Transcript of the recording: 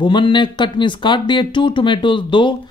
Woman ने cut means काट दिए, टू टोमेटोज दो।